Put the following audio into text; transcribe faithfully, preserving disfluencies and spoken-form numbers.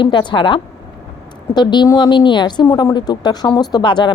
ডিমটা ছাড়া। তো ডিমও আমি নিয়ে আসছি। মোটামুটি টুকটাক সমস্ত বাজার।